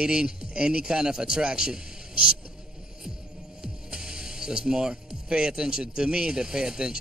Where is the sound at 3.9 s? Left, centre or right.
Right.